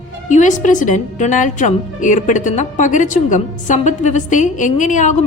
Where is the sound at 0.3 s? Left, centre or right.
Left.